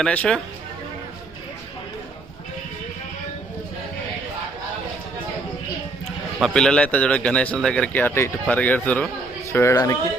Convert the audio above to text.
గణేష్ మా పిల్లలు అయితే చూడ గణేశుని దగ్గరికి అటు ఇటు పరిగెడుతురు చూడడానికి.